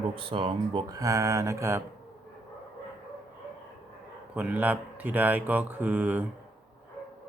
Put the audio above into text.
บวก2บวก5นะครับ ผลลัพธ์ที่ได้ก็คือ